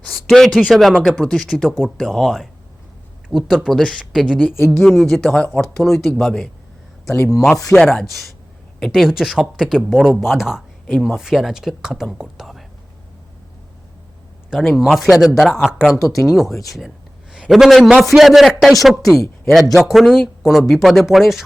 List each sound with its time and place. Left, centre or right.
0.3 s speech: centre
3.7 s speech: centre
7.1 s speech: left
7.7 s speech: centre
8.8 s speech: centre
14.5 s speech: centre
16.2 s speech: centre